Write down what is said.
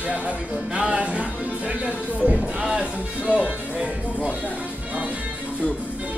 Yeah, here we go. Nice. Nice and slow. Hey. 1, 2.